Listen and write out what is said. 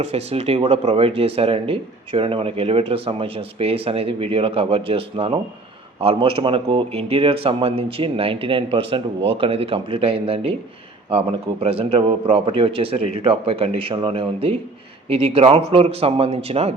Facility కూడా provide చేశారండి. చూడండి, మనకి ఎలివేటర్కి సంబంధించిన స్పేస్ అనేది వీడియోలో కవర్ చేస్తున్నాను. ఆల్మోస్ట్ మనకు ఇంటీరియర్ సంబంధించి 99% వర్క్ అనేది కంప్లీట్ అయిందండి. మనకు ప్రజెంట్ ప్రాపర్టీ వచ్చేసి ready to occupy కండిషన్లోనే ఉంది. ఇది గ్రౌండ్ ఫ్లోర్కి సంబంధించిన.